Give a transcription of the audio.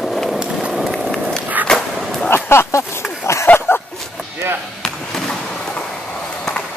Yeah.